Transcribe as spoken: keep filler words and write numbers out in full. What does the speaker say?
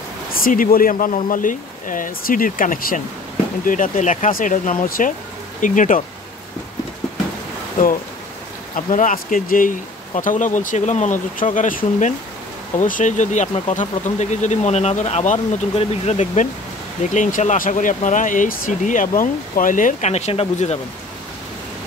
CD বলি আমরা normally, সিডির connection, কিন্তু এটাতে লেখা আছে, এটার নাম হচ্ছে ইগনিটর। তো আপনারা আজকে যেই কথাগুলো বলছি এগুলো মনোযোগ সহকারে শুনবেন। অবশ্যই যদি আপনার কথা প্রথম থেকে যদি মনে না ধরে আবার নতুন করে ভিডিওটা দেখবেন, দেখলে ইনশাল্লাহ আশা করি আপনারা এই সিডি এবং কয়েলের কানেকশানটা বুঝে যাবেন।